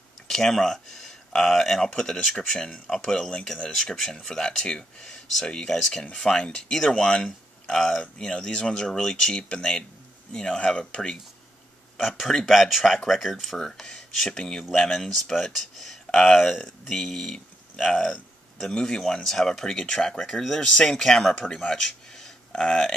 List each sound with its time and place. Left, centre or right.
0.3 s speech: centre
8.0 s speech: centre
12.0 s speech: centre
17.7 s speech: centre
18.7 s speech: centre